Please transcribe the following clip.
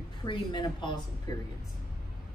Premenopausal periods.